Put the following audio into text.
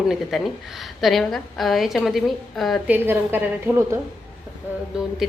फोडणी देताना. तर हे बघा, याच्यामध्ये मी तेल गरम करायला ठेवलं होतं 2 ते.